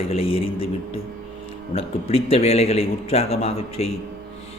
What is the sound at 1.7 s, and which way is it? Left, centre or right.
Speech, left.